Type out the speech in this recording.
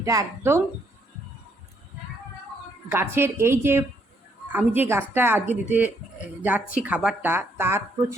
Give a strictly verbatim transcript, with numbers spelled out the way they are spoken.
এটা একদম গাছের এই যে আমি যে গাছটা আজকে দিতে যাচ্ছি খাবারটা, তার প্রচুর।